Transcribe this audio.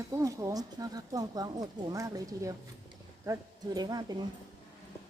กว้างโขงนะคะกว้างขวางโอดโถมากเลยทีเดียว ก็ถือได้ว่าเป็น